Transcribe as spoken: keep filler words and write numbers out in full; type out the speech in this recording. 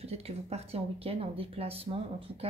Peut-être que vous partez en week-end, en déplacement, en tout cas.